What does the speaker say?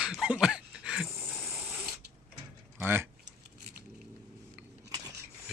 お前。はい。